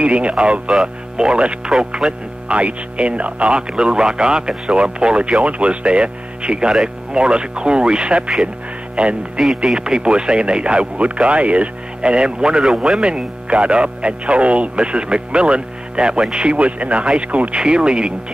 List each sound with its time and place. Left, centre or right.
0.0 s speech: right
1.7 s speech: centre
2.4 s speech: right
9.4 s speech: centre
9.8 s speech: right